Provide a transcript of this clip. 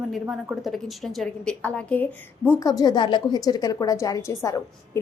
నిర్మాణం కూడా తొలగించడం జరిగింది. అలాగే భూ కబ్జాదారులకు హెచ్చరికలు కూడా జారీ చేశారు.